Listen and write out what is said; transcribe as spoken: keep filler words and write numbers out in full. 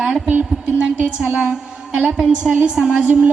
ఆడపిల్ల పుట్టిందంటే చాలా ఎలా పెంచాలి సమాజంలో.